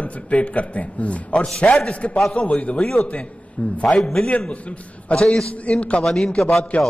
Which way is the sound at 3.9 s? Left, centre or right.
Centre.